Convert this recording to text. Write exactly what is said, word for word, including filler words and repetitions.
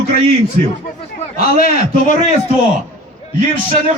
Українців. Але, товариство, їм ще не